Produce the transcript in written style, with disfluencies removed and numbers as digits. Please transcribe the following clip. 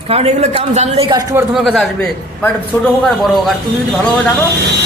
কারণ এগুলো কাম জানলেই কাস্টমার তোমার কাছে আসবে, বাট ছোটো হোক আর বড় হোক, আর তুমি যদি ভালোভাবে জানো।